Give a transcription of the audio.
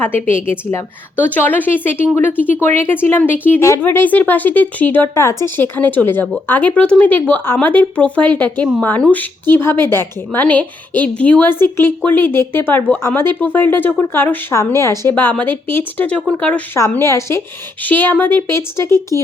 হাতে পেয়ে গেছিলাম। তো চলো সেই সেটিংগুলো কী কী করে রেখেছিলাম দেখিয়ে দিই। অ্যাডভার্টাইজের পাশে যে থ্রি ডটটা আছে সেখানে চলে যাব। আগে প্রথমে দেখব আমাদের প্রোফাইলটাকে মানুষ কিভাবে দেখে, মানে এই ভিউয়ার্সে ক্লিক করলেই দেখতে পারবো আমাদের প্রোফাইলটা যখন কারোর সামনে আসে বা আমাদের পেজটা যখন কারোর সামনে আসে, সে আমাদের পেজটাকে কী